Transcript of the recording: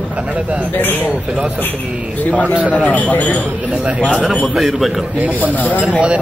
ಕನ್ನಡದ ಕೆಲವು ಫಿಲಾಸಫಿ ಇದನ್ನೆಲ್ಲ ಅದನ್ನ ಮೊದಲೇ ಇರಬೇಕು. ಅದನ್ನು ಓದೇ.